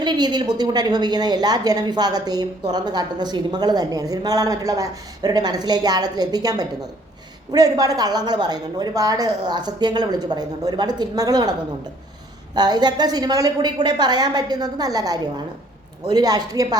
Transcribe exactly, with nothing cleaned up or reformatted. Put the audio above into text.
രീതിയിൽ ബുദ്ധിമുട്ട് അനുഭവിക്കുന്ന എല്ലാ ജനവിഭാഗത്തെയും തുറന്നു കാട്ടുന്ന സിനിമകൾ തന്നെയാണ്. സിനിമകളാണ് മറ്റുള്ളവരുടെ മനസ്സിലേക്ക് ആഴത്തിൽ എത്തിക്കാൻ പറ്റുന്നത്. ഇവിടെ ഒരുപാട് കള്ളങ്ങൾ പറയുന്നുണ്ട്, ഒരുപാട് അസത്യങ്ങൾ വിളിച്ച് പറയുന്നുണ്ട്, ഒരുപാട് തിന്മകൾ നടക്കുന്നുണ്ട്. ഇതൊക്കെ സിനിമകളിൽ കൂടി കൂടെ പറയാൻ പറ്റുന്നത് നല്ല കാര്യമാണ്. ഒരു രാഷ്ട്രീയ.